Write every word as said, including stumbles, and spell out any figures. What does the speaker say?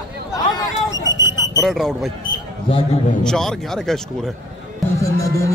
Red out भाई। चार ग्यारह का स्कोर है।